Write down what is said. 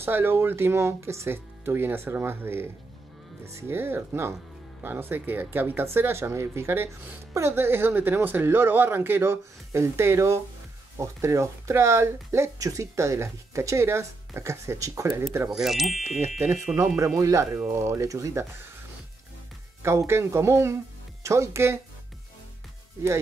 A lo último, ¿qué es esto? Viene a ser más de desierto, no, no sé qué hábitat será, ya me fijaré. Pero es donde tenemos el loro barranquero, el tero, ostrero austral, lechucita de las vizcacheras. Acá se achicó la letra porque tenés un nombre muy largo, lechucita. Cauquén común, choique. Y ahí.